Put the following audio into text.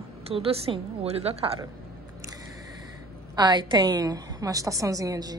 Tudo assim, o olho da cara. Aí tem uma estaçãozinha de